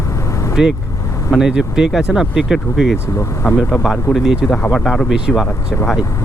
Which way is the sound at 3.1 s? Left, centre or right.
Left.